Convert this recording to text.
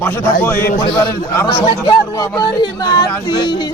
পাশে থাকবো, এই পরিবারের আরো সহযোগিতা করবো, আমাদের নেতৃবৃন্দ এখানে আসবে।